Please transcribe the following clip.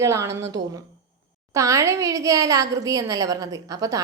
ആണെന്ന് തോന്നും. താഴെ വീഴുകയാൽ ആകൃതി എന്നല്ല പറഞ്ഞത്. അപ്പോൾ.